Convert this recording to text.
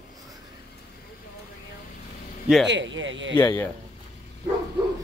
Yeah. Yeah.